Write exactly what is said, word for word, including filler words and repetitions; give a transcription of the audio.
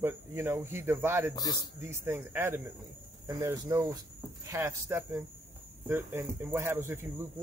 But, you know, he divided this, these things adamantly, and there's no half stepping. There, and, and what happens if you lukewarm?